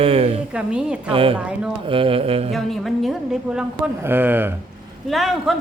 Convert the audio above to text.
ก็มีเฒ่าหลายเนาะ เออ เออ เดี๋ยวนี้มันยืนได้ผู้ลางคนน่ะ เออ ลางคน